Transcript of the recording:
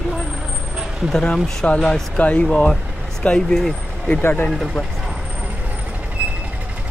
Dharamshala skyway Tata enterprise.